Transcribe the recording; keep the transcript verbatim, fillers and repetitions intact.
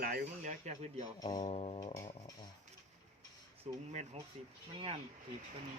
หลายมันเหลือแค่พื้นเดียว อ๋ออ๋ออ๋ออ๋อ สูงเมตรหกสิบมันงานอีกตัวนี้